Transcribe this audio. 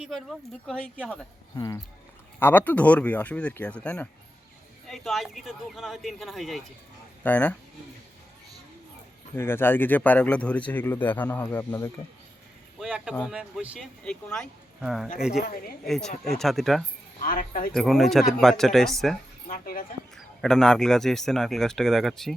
কি করবো, দুঃখ হয়ে কি হবে? আবার তো ধরবি, অসুবিধার কি আছে, তাই না? এই তো আজকে তো দুখানা হয় তিনখানা হয়ে যাইছে। তাই না? ঠিক আছে, আজকে যে পায়রাগুলো ধরেছে সেগুলো দেখানো হবে আপনাদেরকে। ওই একটা বোমে বসে এই কোনায়। হ্যাঁ, এই যে এই ছাতিটা আর একটা হচ্ছে দেখুন, এই ছাতির বাচ্চাটা এসছে। নারকেল গাছে। এটা নারকেল গাছে এসছে, নারকেল গাছটাকে দেখাচ্ছি।